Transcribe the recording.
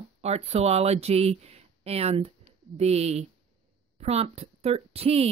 Artzology, and the prompt 13